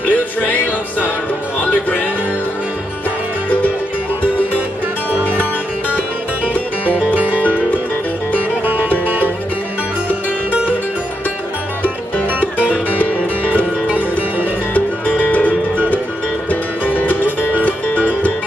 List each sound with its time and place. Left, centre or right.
0.0 s music: left
7.0 s music: right
8.9 s music: right
12.9 s music: left
15.3 s music: left